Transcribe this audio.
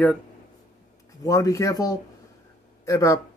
Want to be careful about